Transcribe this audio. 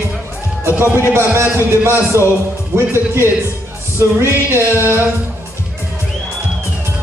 Accompanied by Matthew DeMaso with the kids, Serena.